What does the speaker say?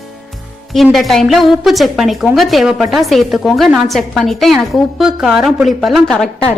இந்த டைம்ல உப்பு செக் பண்ணிக்கோங்க, தேவைப்பட்டா சேர்த்துக்கோங்க. நான் செக் பண்ணிட்டேன், எனக்கு உப்பு காரம் புளிப்பெல்லாம் கரெக்டா.